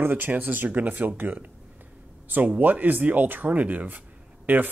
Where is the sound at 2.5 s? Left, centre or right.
Right.